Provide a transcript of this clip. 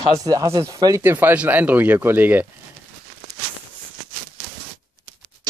Hast jetzt völlig den falschen Eindruck hier, Kollege.